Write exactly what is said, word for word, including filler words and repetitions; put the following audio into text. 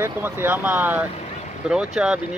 ¿Cómo se llama? Brocha, vinil.